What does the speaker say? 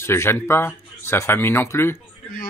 Se gêne pas, sa famille non plus.